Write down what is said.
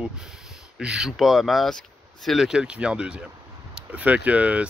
Je joue pas à Mask, c'est lequel qui vient en deuxième. Fait que.